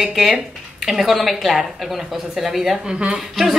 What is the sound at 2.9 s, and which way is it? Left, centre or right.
Speech, centre.